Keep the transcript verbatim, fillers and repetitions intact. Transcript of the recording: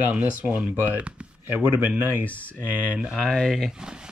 On this one, but it would have been nice, and I